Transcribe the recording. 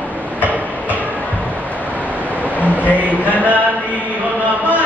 Ke ka nani o nā.